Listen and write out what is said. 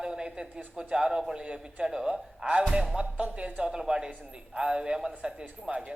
అయితే తీసుకొచ్చి ఆరోపణలు చేపించాడో ఆవిడే మొత్తం తేల్చవతలు పాడేసింది. ఆ వేమన సతీష్కి మాకేం.